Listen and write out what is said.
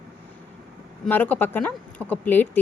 మరొక పక్కన ఒక ప్లేట్.